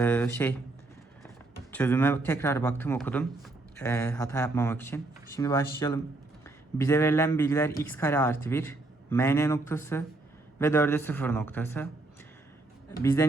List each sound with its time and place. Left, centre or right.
0.0 s speech: centre
1.7 s a man's voice: centre
13.0 s speech: centre